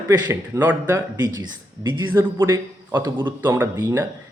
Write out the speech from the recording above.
Patient, not the disease. ডিজিজের উপরে অত গুরুত্ব আমরা দিই না।